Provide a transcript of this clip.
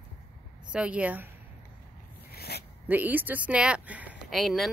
So yeah, the Easter snap ain't nothing.